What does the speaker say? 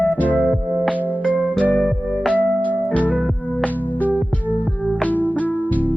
(no speech)